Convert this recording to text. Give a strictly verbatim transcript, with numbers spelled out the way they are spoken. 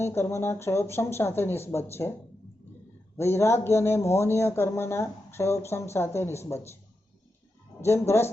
કર્મના ક્ષયોપશમ સાથે નિસ્બત છે. વૈરાગ્યને મોહનીય કર્મના ક્ષયોપશમ સાથે નિસ્બત છે. જેમ ગ્રસ્ત.